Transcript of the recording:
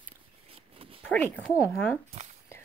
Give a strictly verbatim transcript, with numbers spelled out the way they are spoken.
Pretty cool, huh?